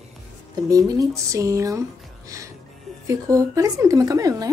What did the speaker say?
Tá bem bonitinho. Ficou parecendo com o meu cabelo, né?